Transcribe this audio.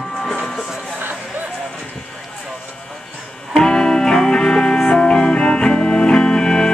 How can you be so happy?